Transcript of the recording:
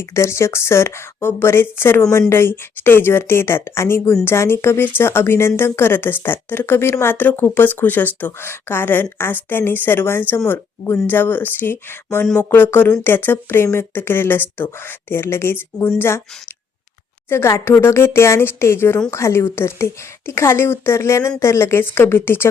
दिग्दर्शक सर व बरेच सर्व मंडळी स्टेजवरती येतात आणि गुंजा आणि कबीरचं अभिनंदन करत असतात. तर कबीर मात्र खूपच खुश असतो, कारण आज त्याने सर्वांसमोर गुंजाशी मनमोकळं करून त्याचं प्रेम व्यक्त केलेलं असतो. तर लगेच गुंजा गाठोडं घेते आणि स्टेजवरून खाली उतरते. ती खाली उतरल्यानंतर लगेच कबीर तिच्या.